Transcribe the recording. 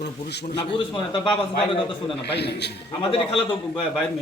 কোনো পুরুষ মানুষ? না, পুরুষ মানে তার বাবা আছে, বাবার কথা শোনে না, ভাই নাই। আমাদেরই খালা তো ভাইয়ের মেয়ে।